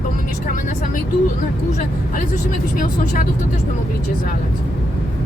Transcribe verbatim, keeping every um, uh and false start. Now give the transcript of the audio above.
Bo my mieszkamy na samej dół, na górze, ale zresztą jakbyś miał sąsiadów, to też by mogli cię zalać.